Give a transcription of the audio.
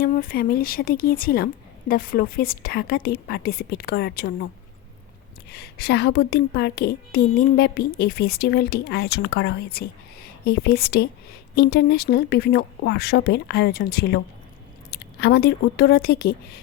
আমার ফ্যামিলির সাথে গিয়েছিলাম the ফ্লোফেস্ট ঢাকাতে পার্টিসিপেট করার জন্য। শাহাবুদ্দিন পার্কে 3 দিন ব্যাপী এই ফেস্টিভ্যালটি আয়োজন করা হয়েছে। এই ফেস্টে ইন্টারন্যাশনাল বিভিন্ন ওয়ার্কশপের আয়োজন ছিল। আমাদের উত্তরা থেকে।